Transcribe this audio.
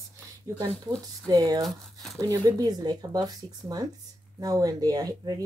You can put the, when your baby is like above 6 months, now when they are ready.